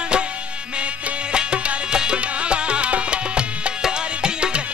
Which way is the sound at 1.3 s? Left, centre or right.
Right.